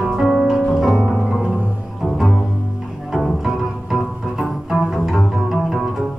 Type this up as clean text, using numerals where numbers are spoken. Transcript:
(no speech)